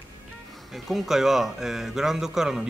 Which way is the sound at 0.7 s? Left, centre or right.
Centre.